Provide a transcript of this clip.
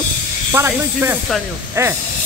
Para a grande festa. Simultâneo. É.